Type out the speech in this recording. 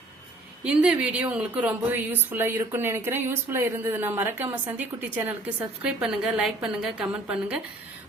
இந்த வீடியோ உங்களுக்கு ரொம்பவே யூஸ்ஃபுல்லாக இருக்கும்னு நினைக்கிறேன். யூஸ்ஃபுல்லாக இருந்ததுன்னா மறக்காம சந்திக்குட்டி சேனலுக்கு சப்ஸ்கிரைப் பண்ணுங்க, லைக் பண்ணுங்க, கமெண்ட் பண்ணுங்க.